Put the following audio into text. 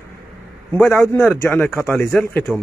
ومن بعد عاودنا رجعنا ال catalyseur لقيتهم.